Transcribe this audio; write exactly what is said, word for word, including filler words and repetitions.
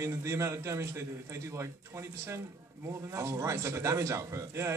The amount of damage they do. They do like twenty percent more than that. Oh, right, so for damage output. Yeah.